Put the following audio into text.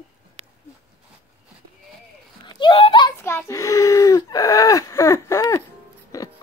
You hear that scratching?